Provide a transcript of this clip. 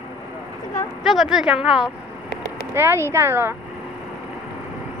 这个自强号，等下离站了。